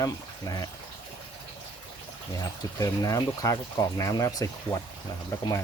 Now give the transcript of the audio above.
ำนะฮะ นี่ครับจุดเติมน้ำลูกค้าก็กรอกน้ำนะครับใส่ขวดนะครับแล้วก็มา